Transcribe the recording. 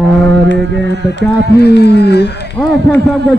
और ये गेंद काफी ऑफ का।